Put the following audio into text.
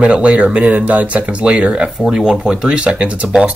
Minute later, a minute and 9 seconds later, at 41.3 seconds, it's a Boston.